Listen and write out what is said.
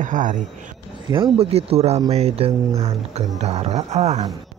Hari yang begitu ramai dengan kendaraan.